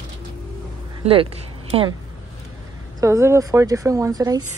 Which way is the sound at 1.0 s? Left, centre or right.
Centre.